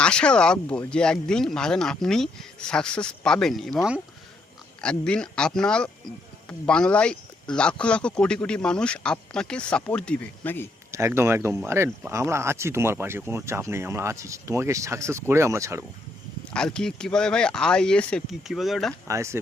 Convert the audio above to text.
আশা রাখবো যে একদিন ভাইজান আপনি সাকসেস পাবেন এবং একদিন আপনার বাংলায় লাখ লক্ষ কোটি কোটি মানুষ আপনাকে সাপোর্ট দিবে, নাকি? একদম একদম। আরে আমরা আছি তোমার পাশে, কোনো চাপ নেই, আমরা আছি, তোমাকে সাকসেস করে আমরা ছাড়বো। আর কি কি বলে ভাই, আইএসএফ কি কি বলে ওটা? আইএসএফ।